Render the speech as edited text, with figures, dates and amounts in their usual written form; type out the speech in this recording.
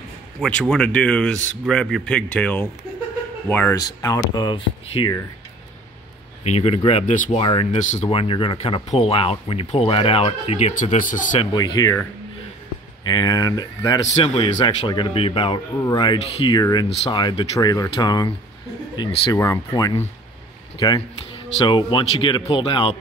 What you want to do is grab your pigtail wires out of here, and you're going to grab this wire, and this is the one you're going to kind of pull out. When you pull that out, you get to this assembly here, and that assembly is actually going to be about right here inside the trailer tongue. You can see where I'm pointing. Okay, so once you get it pulled out,